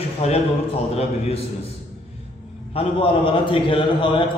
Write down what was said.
Yukarıya doğru kaldırabiliyorsunuz. Hani bu arabalar tekerleri havaya